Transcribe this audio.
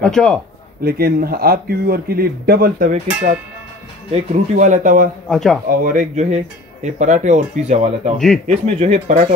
अच्छा। लेकिन आपके व्यूअर के लिए डबल तवे के साथ एक रोटी वाला तवा, अच्छा, और एक जो है ये पराठे और पिज्जा वाला तवा। जी। इसमें जो है पराठा।